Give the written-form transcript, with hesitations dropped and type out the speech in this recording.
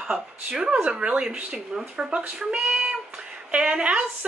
June was a really interesting month for books for me, and as